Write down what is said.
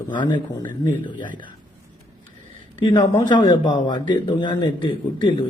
5နဲ့ခွန်နဲ့2လို့ရိုက်တာ။ဒီနောက်ပေါင်း6ရဲ့ပါဝါ1 3နဲ့1ကို1လို့